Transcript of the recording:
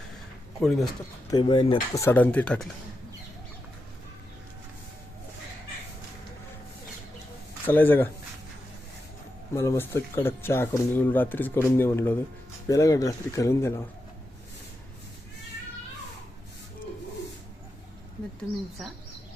कोणी नसतं, फक्त बायांनी आत्ता सडान ते टाकलं. चालायचं का? मला मस्त कडक चहा करून दे. तुला रात्रीच करून दे म्हणलं होतं, पेला का रात्री करून दिला. मग तुम्ही जा.